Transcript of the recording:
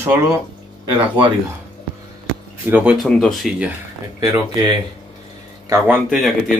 Solo el acuario. Y lo he puesto en dos sillas. Espero que aguante, ya que tiene.